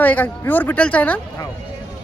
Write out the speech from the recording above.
Pure बिटलचा आहे ना? हो.